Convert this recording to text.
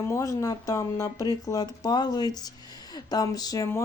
Можна там, наприклад, палець, там ще можна.